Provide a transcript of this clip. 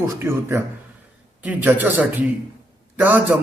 गोष्टी होत्या की ज्याच्यासाठी त्या.